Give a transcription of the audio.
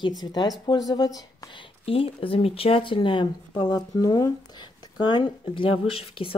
Какие цвета использовать. И замечательное полотно, ткань для вышивки.